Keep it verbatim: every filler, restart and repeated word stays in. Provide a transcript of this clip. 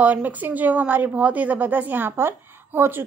और मिक्सिंग जो है वो हमारी बहुत ही ज़बरदस्त यहाँ पर हो चुकी।